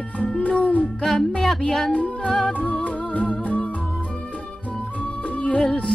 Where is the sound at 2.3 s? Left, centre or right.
Centre.